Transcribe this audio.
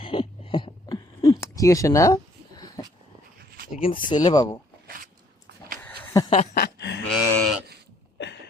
কি হয়েছে না, কিন্তু ছেলে বাবু।